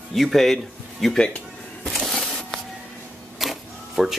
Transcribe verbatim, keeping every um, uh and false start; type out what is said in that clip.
You paid, you pick. For